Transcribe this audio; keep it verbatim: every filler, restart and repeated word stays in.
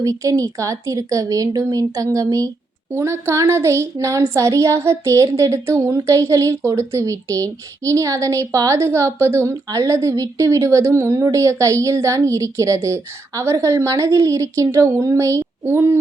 நீ காத்திருக்க வேண்டும் என் தங்கமே. உனக்கானதை நான் சரியாக தேர்ந்தெடுத்து உன் கைகளில் கொடுத்து விட்டேன். இனி அதனை பாதுகாப்பதும் அல்லது விட்டு விடுவதும் உன்னுடைய கையில்தான் இருக்கிறது. அவர்கள் மனதில் இருக்கின்ற உண்மை உன்.